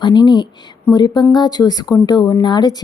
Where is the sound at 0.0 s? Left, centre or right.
Centre.